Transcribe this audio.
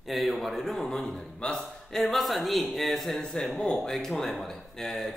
呼ばれるものになります。まさに、先生も、去年まで、